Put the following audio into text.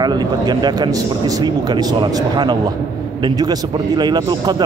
lipat gandakan seperti 1000 kali salat, subhanallah. Dan juga seperti Lailatul Qadar.